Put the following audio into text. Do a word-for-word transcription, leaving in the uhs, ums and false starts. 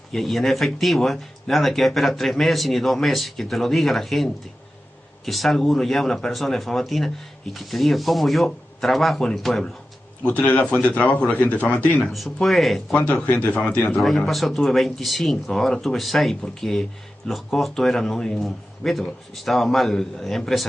Y, y en efectivo, ¿eh? Nada que esperar tres meses ni dos meses, que te lo diga la gente. Que salga uno ya, una persona de Famatina, y que te diga cómo yo trabajo en el pueblo. ¿Usted le da fuente de trabajo a la gente de Famatina? Por supuesto. ¿Cuánta gente de Famatina trabaja? El año pasado tuve veinticinco, ahora tuve seis, porque los costos eran muy... ¿Viste? Estaba mal la empresa.